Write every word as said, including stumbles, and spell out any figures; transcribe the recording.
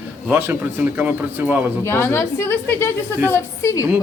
З вашими працівниками працювали за Я на всі листи дядю дала всі відповіді. Тому.